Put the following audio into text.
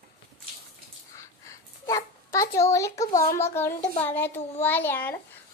ഇതപ്പ ജോലിക്ക് പോകുമ്പോ കൊണ്ട് പോകുന്ന തൂവാലയാണ്.